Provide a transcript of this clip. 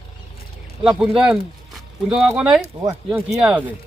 પેલા પુંજા પુંજા કાકો નહીં? ઓવે. ઈયોને કી આવ્યો છે.